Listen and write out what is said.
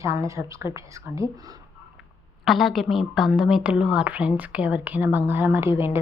ఛానల్ని సబ్స్క్రైబ్ చేసుకోండి. అలాగే మీ బంధుమిత్రులు, వారి ఫ్రెండ్స్కి ఎవరికైనా బంగారం మరియు వెండి.